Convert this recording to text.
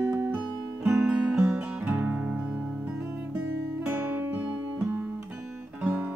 (no speech)